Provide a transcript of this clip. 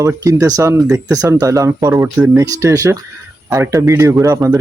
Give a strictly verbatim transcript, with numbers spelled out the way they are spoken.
কিনতে চান, দেখতে চান, তাহলে আমি পরবর্তীতে নেক্সটে এসে আরেকটা ভিডিও করে আপনাদের।